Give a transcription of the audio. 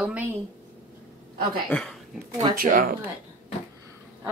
Me. Okay. Good job. What?